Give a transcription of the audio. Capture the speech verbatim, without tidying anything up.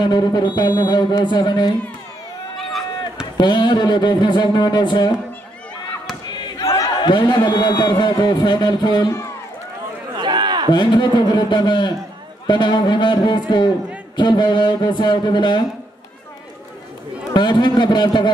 वरिपरि पाल्नु भएको छ भने उहाँहरूले देख्न सक्नुहुनेछ। महिला भलिबलतर्फको फाइनल खेल भाङ्ग्रेको विरुद्धमा तनहुँ घुमार बीचको खेल भइरहेको छ। यति बेला आठ अङ्क प्राप्त।